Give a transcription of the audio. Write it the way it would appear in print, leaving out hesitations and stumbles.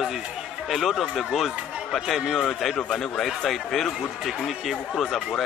A lot of the goals patime iyoyo dzaitobva nekuright side. Very good technique yekucrossa bhora.